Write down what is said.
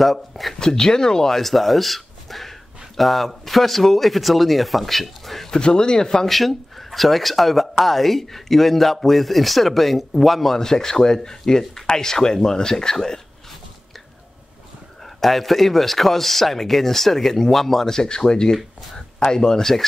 So to generalize those, first of all, if it's a linear function. If it's a linear function, so x over a, you end up with, instead of being 1 minus x squared, you get a squared minus x squared. And for inverse cos, same again, instead of getting 1 minus x squared, you get a minus x.